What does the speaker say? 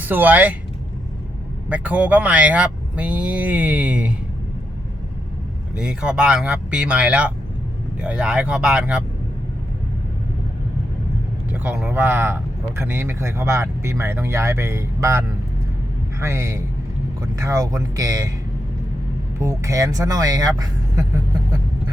สวย แมคโครก็ใหม่ครับ นี่ นี่เข้าบ้านครับ ปีใหม่แล้ว เดี๋ยวย้ายเข้าบ้านครับ เจ้าของรถว่ารถคันนี้ไม่เคยเข้าบ้าน ปีใหม่ต้องย้ายไปบ้าน ให้คนเฒ่าคนแก่ ผูกแขนซะหน่อยครับ